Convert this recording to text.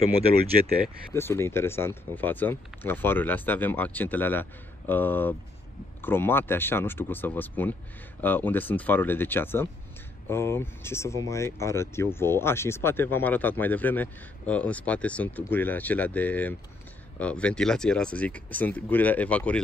Pe modelul GT, destul de interesant în față. La farurile astea avem accentele alea cromate, așa, nu știu cum să vă spun, unde sunt farurile de ceață. Ce să vă mai arăt eu vouă? A, și în spate v-am arătat mai devreme, în spate sunt gurile acelea de ventilație, era să zic, sunt gurile, evacuările.